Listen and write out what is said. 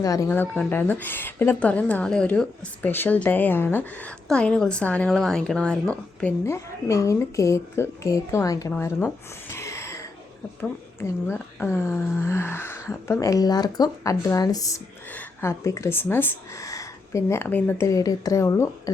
കാര്യങ്ങളൊക്കെ ഉണ്ടായിരുന്നു. പിന്നെ പറഞ്ഞു നാളെ ഒരു സ്പെഷ്യൽ ഡേ ആണ്. അപ്പോൾ അതിന് കുറച്ച് സാധനങ്ങൾ വാങ്ങിക്കണമായിരുന്നു. പിന്നെ മെയിൻ കേക്ക് വാങ്ങിക്കണമായിരുന്നു. അപ്പം എല്ലാവർക്കും അഡ്വാൻസ് ഹാപ്പി ക്രിസ്മസ്. പിന്നെ അപ്പോൾ ഇന്നത്തെ വീഡിയോ ഇത്രയേ ഉള്ളൂ.